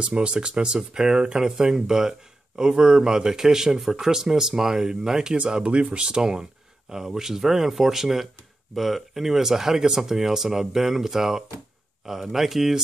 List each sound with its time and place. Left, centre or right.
0.0 s speech: right; by 12.8 s centre